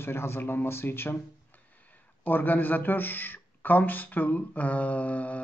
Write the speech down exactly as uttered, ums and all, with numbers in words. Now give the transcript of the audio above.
Hazırlanması için. Organizatör comes to.